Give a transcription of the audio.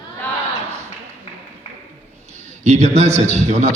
Їй 15, і вона.